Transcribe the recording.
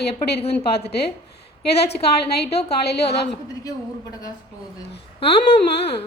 எப்படி இருக்குதுன்னு பார்த்துட்டு ஏதாச்சும் நைட்டோ காலையிலையோ ஏதாவது. ஆஸ்பத்திரிக்கே ஊருப்பட்ட காசு போகுது. ஆமாம்மா.